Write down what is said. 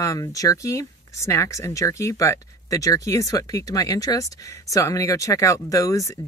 jerky, snacks and jerky, but the jerky is what piqued my interest. So I'm going to go check out those.